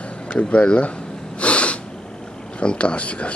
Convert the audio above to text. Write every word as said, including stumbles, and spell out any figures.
Che bella, fantastica.